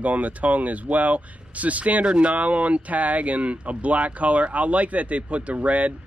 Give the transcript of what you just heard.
On the tongue as well. It's a standard nylon tag in a black color. I like that they put the red.